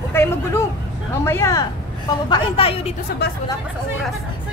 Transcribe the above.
Huwag kayo magulo. Mamaya, pababain tayo dito sa bus. Wala pa sa oras.